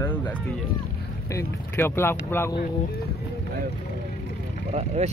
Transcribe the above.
Aku gak setuju. Dia pelaku-pelaku. Ayo. Wis.